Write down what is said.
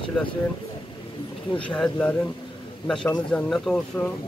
Eləsin. Bütün şəhidlərin məkanı cənnət olsun.